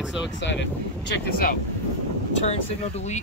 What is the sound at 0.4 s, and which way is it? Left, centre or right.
Speech, left.